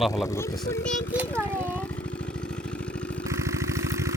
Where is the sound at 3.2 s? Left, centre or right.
Centre.